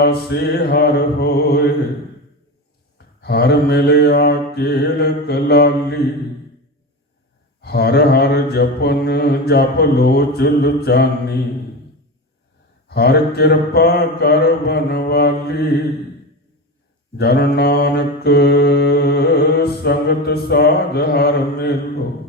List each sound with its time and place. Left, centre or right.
0.0 s mantra: left
3.2 s mantra: left
7.6 s mantra: left
12.9 s mantra: left
17.2 s mantra: left